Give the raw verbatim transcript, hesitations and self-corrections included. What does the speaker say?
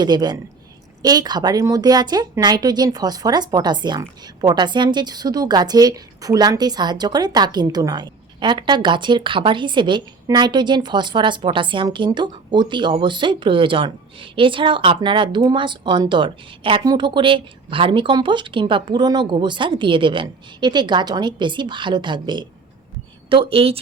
দেবেন। এই খাবারের মধ্যে আছে nitrogen, phosphorus, potassium. Potassium যে শুধু গাছে ফুল আনতে সাহায্য করে তা কিন্তু নয়, একটা গাছের খাবার হিসেবে nitrogen, phosphorus, potassium কিন্তু অতি অবশ্যই প্রয়োজন। এছাড়াও আপনারা দু মাস অন্তর এক মুঠো করে ভার্মি কম্পোস্ট কিংবা পুরনো গোবর সার দিয়ে দেবেন, এতে গাছ অনেক বেশি ভালো থাকবে। তো এই।